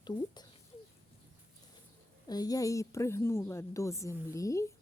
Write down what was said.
Тут я її пригнула до землі.